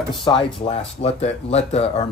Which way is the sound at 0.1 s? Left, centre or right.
Centre.